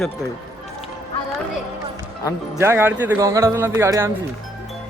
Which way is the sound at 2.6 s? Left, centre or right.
Centre.